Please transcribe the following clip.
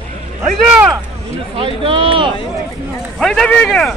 Hayda! Hayda! Hayda begi!